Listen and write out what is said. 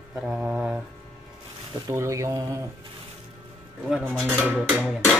Para tutulo yung kung ano man niluluto mo yan.